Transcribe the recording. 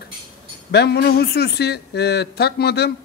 Ben bunu hususi takmadım.